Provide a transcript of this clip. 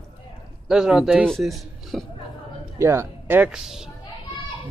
There's nothing. Juices. Yeah, X.